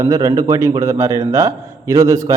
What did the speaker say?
வந்து ரெண்டு கோட்டிங் கொடுக்குற மாதிரி இருந்தால் 20 ஸ்கொயர்.